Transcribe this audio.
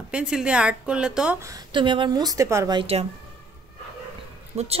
Pencil দিয়ে art করলে তো তুমি আবার মুছতে পারবা এটা, বুঝছো?